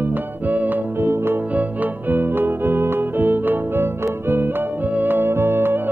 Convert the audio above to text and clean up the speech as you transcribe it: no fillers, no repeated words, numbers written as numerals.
(no speech)